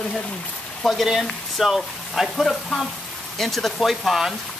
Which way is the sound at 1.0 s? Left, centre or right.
Centre.